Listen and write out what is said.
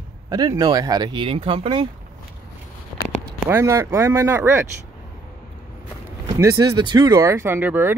I didn't know I had a heating company. Why am I not rich? And this is the two-door Thunderbird.